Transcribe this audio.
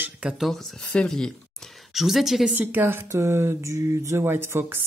14 février. Je vous ai tiré 6 cartes du The White Fox.